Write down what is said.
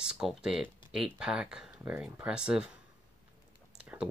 Sculpted 8-pack, very impressive. The